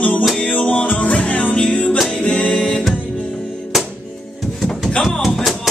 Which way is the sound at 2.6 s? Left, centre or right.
Centre.